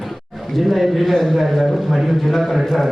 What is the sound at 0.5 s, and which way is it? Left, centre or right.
A man's voice, centre.